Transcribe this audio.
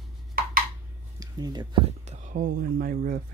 I need to put the hole in my roof.